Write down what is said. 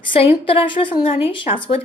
संयुक्त राष्ट्रसंघाने शाश्वत.